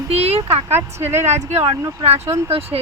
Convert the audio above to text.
কাকার ছেলের আজকে অন্নপ্রাশন, তো সেই।